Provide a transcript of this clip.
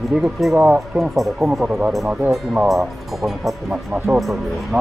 入り口が検査で混むことがあるので、今はここに立って待ちましょうという。